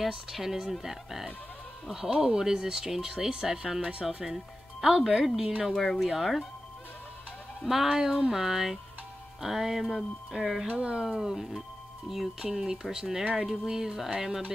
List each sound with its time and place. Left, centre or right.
0.0 s speech: centre
5.7 s speech: centre
7.6 s speech: centre
10.7 s speech: right
11.2 s speech: centre
13.2 s speech: right
13.5 s speech: centre